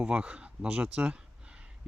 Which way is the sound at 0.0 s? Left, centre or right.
Right.